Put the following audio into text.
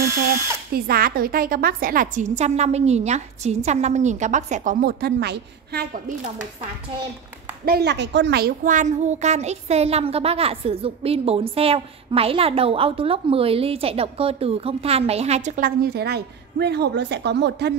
Cho em. Thì giá tới tay các bác sẽ là 950.000 nhá. 950.000 các bác sẽ có một thân máy, hai quả pin và một sạc cho em. Đây là cái con máy khoan Hukan XC5 các bác ạ, sử dụng pin 4 cell. Máy là đầu Autolock 10 ly, chạy động cơ từ không than, máy hai chức năng như thế này. Nguyên hộp nó sẽ có một thân.